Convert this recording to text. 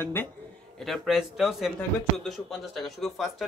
থাকবে। এটার প্রাইসটাও সেম থাকবে 1450 টাকা। শুধু ফার্স্ট।